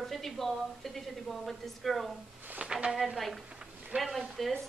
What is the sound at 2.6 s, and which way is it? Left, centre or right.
Speech, right.